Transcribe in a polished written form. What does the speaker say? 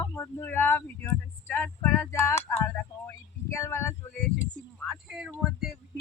বন্ধুরা, ভিডিওটা স্টার্ট করা যাক। আর দেখো, এই বিকেলবেলা চলে এসেছি মাঠের মধ্যে।